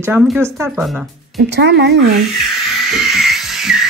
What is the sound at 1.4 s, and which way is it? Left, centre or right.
Music, right.